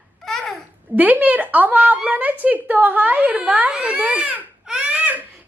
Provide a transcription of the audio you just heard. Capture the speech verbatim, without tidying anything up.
Demir ama ablana çıktı o. Hayır, verme.